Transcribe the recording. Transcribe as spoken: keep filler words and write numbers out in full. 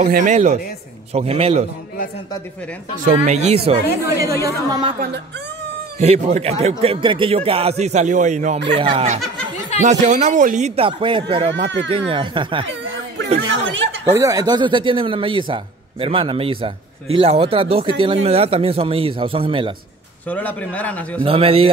Son gemelos. Son gemelos. Son placentas diferentes. Son mellizos. No le dolió a su mamá cuando... Sí, porque ¿qué, qué, cree que yo que así salió y no, hombre? Ah. Nació una bolita, pues, pero más pequeña. Una bolita. Entonces usted tiene una melliza, mi hermana melliza. Sí. Y las otras dos que tienen la misma edad también son mellizas o son gemelas. Solo la primera nació sola. No me diga.